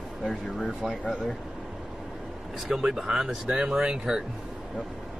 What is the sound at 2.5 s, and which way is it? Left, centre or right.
Speech, centre.